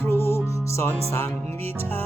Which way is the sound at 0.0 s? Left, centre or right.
Left.